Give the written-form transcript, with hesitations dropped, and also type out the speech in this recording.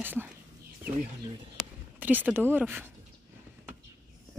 300 долларов.